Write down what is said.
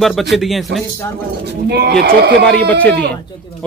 बार बच्चे दिए हैं इसने, ये चौथे बार ये बच्चे दिए हैं।